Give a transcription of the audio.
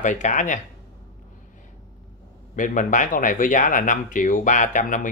Vây cá nha. Bên mình bán con này với giá là 5.350.000.